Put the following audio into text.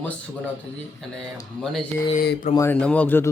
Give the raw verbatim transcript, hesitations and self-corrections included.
મસ્ત સુગંધ આવતી હતી અને મને જે પ્રમાણે નમક જોતું.